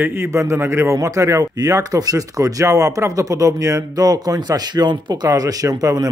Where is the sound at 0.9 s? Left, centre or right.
Right.